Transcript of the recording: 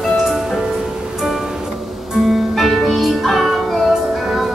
Maybe I'll go out.